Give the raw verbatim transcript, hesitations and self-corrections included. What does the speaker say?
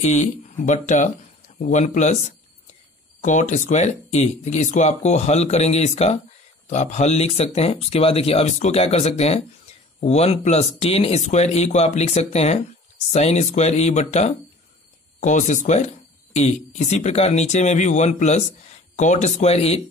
ए बट्टा one plus cot square A। देखिए इसको आपको हल करेंगे इसका तो आप हल लिख सकते हैं। उसके बाद देखिए अब इसको क्या कर सकते हैं, one plus tan square A को आप लिख सकते हैं साइन स्क्वायर ए बट्टा कॉस स्क्वायर ए। इसी प्रकार नीचे में भी one plus cot square A।